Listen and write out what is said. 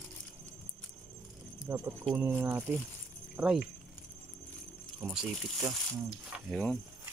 Dapat kunin na natin. Aray. Kumasipit ka. Ayun.